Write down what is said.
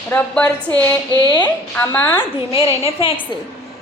Rubber છે એ આમાં ધીમે રહીને ફેંકશે.